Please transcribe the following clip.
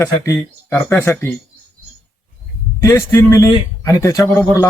करप्यासाठी तेच 3 मिली आणि त्याच्याबरोबर.